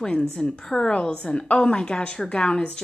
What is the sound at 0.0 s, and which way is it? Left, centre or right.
A woman's voice, centre.